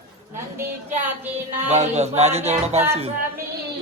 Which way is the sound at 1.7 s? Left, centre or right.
Right.